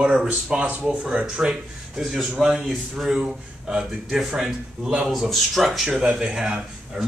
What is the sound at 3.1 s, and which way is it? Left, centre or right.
Speech, centre.